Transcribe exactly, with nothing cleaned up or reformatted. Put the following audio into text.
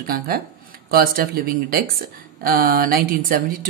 இருக்காங்க. Cost of living index nineteen seventy.